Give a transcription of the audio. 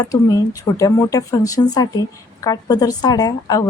तुम्ही छोट्या मोठ्या फंक्शनसाठी काठपदर साड्या.